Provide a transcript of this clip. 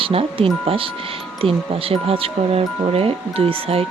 না, তিন পাশ। তিন পাশে ভাঁজ করার পরে দুই সাইড।